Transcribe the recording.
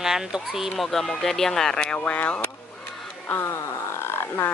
Ngantuk sih, moga-moga dia nggak rewel. Nah.